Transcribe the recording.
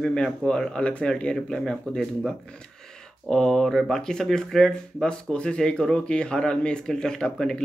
भी मैं आपको अलग से RTI reply मैं आपको दे दूंगा। और बाकी सभी स्टूडेंट बस कोशिश यही करो कि हर हाल में स्किल टेस्ट आपका निकले।